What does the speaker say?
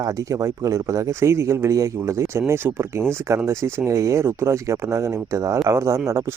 அதிக வாய்ப்புகள் இருப்பதாக செய்திகள் வெளியாகியுள்ளது. சென்னை சூப்பர் கிங்ஸ் கடந்த சீசனிலேயே ருத்துராஜ் கேப்டனாக நியமித்ததால் அவர்தான் நடப்பு